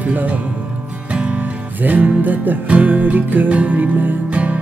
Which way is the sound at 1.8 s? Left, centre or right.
Right.